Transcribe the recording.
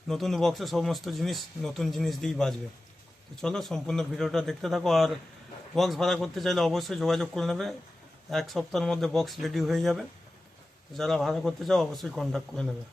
নতুন বক্সে সমস্ত জিনিস নতুন জিনিস দিয়েই বাজবে। তো চলো সম্পূর্ণ ভিডিওটা দেখতে থাকো। আর বক্স ভাড়া করতে চাইলে অবশ্যই যোগাযোগ করে নেবে, এক সপ্তাহের মধ্যে বক্স রেডি হয়ে যাবে। তো যারা ভাড়া করতে চাও অবশ্যই কন্ট্যাক্ট করে নেবে।